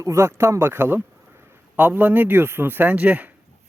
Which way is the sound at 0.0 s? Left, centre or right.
Right.